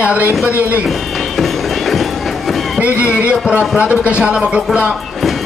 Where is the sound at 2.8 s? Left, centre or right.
Right.